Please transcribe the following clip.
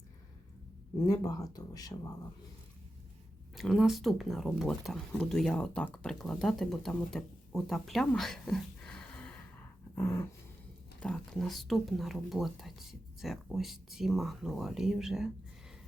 Небагато вишивала. Наступна робота, буду я отак прикладати, бо там ота пляма. Так, наступна робота — це ось ці магнолії вже.